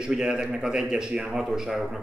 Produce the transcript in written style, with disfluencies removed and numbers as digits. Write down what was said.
És ugye ezeknek az egyes ilyen hatóságoknak.